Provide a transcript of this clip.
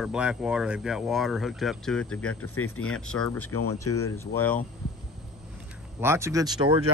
Black water. They've got water hooked up to it. They've got their 50 amp service going to it as well. Lots of good storage.